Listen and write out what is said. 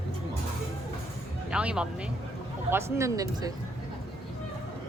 엄청 많아. 양이 많네. 맛있는 냄새.